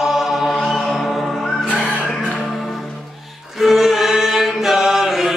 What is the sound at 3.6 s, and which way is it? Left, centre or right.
Chant, centre.